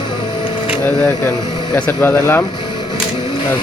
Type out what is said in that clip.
এই দেখেন ক্যাসেট বাজালাম।